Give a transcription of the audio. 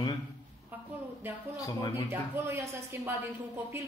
De acolo a pornit, de acolo ea s-a schimbat dintr-un copil.